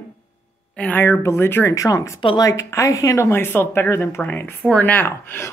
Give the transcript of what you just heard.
and I are belligerent drunks, but like I handle myself better than Brian for now.